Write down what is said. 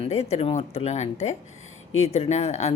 త్రిమూర్తులు అంటే ఈ.